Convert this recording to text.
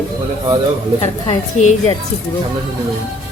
ওখানে খাওয়া দাওয়া ভালো। আর খেয়েই যাচ্ছি পুরো। সামনাসামনি।